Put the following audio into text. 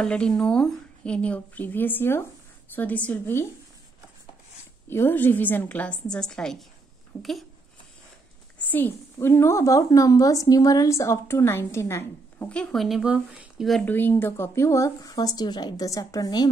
Already know in your previous year, so this will be your revision class, just like, okay. See, we know about numbers, numerals up to 99. Okay, whenever you are doing the copy work, first you write the chapter name.